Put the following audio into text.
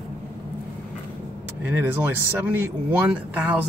And it is only 71,000